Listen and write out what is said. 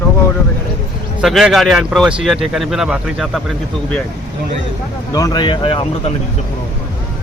सगळ्या गाड्या आणि प्रवासी या ठिकाणी बिना भाकरीच्या आतापर्यंत तिथं उभे आहेत. दोंडराई अमृता नदीच्या पूर्व.